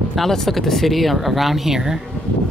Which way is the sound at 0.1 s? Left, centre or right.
Centre.